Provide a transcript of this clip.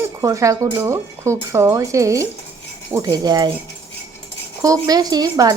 খোসাগুলো খুব সহজেই উঠে যায়। খুব বেশি।